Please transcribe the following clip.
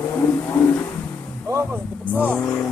Oh, cepet.